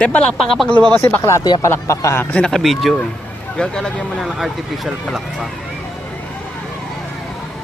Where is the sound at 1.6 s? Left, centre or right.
Left.